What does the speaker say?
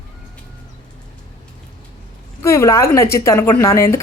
ఈ వ్లాగ్ నచ్చింది అనుకుంటున్నాను. ఎందుకంటే